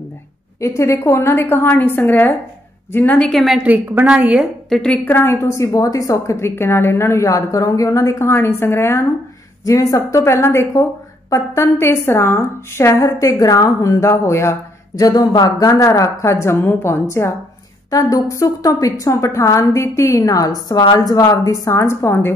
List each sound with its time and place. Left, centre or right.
0.6 s a woman's voice: left
3.2 s a woman's voice: centre
3.6 s a woman's voice: centre
4.6 s a woman's voice: centre
5.0 s a woman's voice: left
9.7 s a woman's voice: left
15.0 s a woman's voice: left